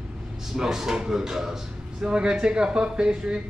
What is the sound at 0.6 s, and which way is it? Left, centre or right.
Speech, centre.